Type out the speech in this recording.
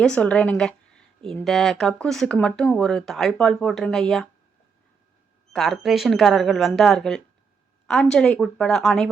சொல்கிறேனுங்க. இந்த கக்கூசுக்கு மட்டும் ஒரு தாழ்பால் போட்டுருங்க ஐயா. கார்ப்பரேஷன்காரர்கள் வந்தார்கள். அஞ்சலை உட்பட.